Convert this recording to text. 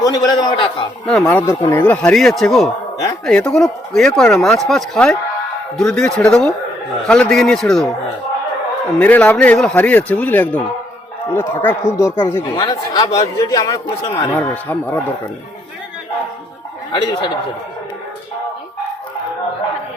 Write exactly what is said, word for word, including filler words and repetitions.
কোনি বলে তোমাকে টাকা। না না, মারার দরকার নেই, এগুলো হারিয়ে যাচ্ছে গো। হ্যাঁ? আর এ তো কোনো ইয়ে করে না, মাছ ফাছ খায়, দূরের দিকে ছেড়ে দেবো, খালের দিকে নিয়ে ছেড়ে দেবো। হ্যাঁ। আর মেরে লাভ নেই, এগুলো হারিয়ে যাচ্ছে বুঝলে একদম। এগুলো থাকার খুব দরকার আছে গো। মানে সাপ অলরেডি আমার কোনো সময় মারে। মারবো, সাপ মারার দরকার নেই। ছাড়ি দিবি, ছাড়ি দিবি, ছাড়ি দিবি।